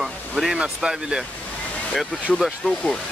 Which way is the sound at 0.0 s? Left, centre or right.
Centre.